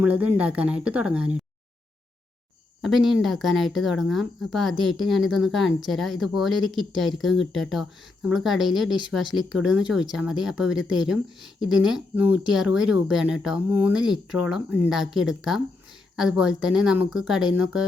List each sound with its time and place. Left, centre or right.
0.0 s speech: centre
2.8 s speech: centre